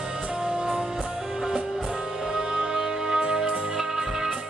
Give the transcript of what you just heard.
(no speech)